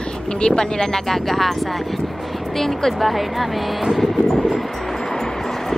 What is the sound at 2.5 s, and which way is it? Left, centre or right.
Speech, centre.